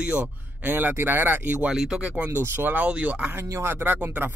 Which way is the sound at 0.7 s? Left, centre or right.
Right.